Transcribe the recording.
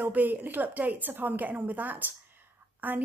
There'll be little updates of how I'm getting on with that. And